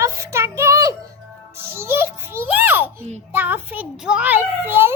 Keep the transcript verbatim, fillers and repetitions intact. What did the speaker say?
ডাবটাকে ছিঁড়ে ছিঁড়ে তারপরে জল ফেলে।